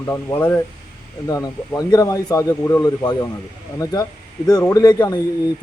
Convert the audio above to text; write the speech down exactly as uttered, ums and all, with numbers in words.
ഉണ്ടാകാൻ വളരെ എന്താണ് ഭയങ്കരമായി സാധ്യത കൂടുതലുള്ളൊരു ഭാഗമാണത്. എന്നുവെച്ചാൽ ഇത് റോഡിലേക്കാണ് ഈ.